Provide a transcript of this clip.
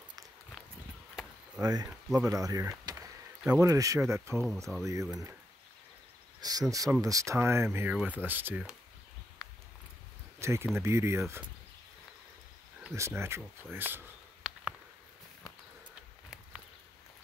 I love it out here. I wanted to share that poem with all of you and spend some of this time here with us to take in the beauty of this natural place.